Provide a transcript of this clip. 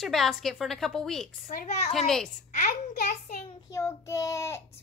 Basket for in a couple weeks. What about 10 days? I'm guessing he'll get.